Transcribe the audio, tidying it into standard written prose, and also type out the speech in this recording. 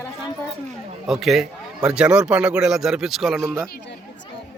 Okay, మరి జనవరి పండుగ కూడా ఇలా జరిపించుకోవాలని ఉందా?